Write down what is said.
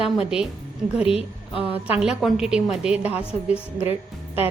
त्यामध्ये घरी चांगल्या क्वांटिटीमध्ये 10-26 ग्रेड तयार.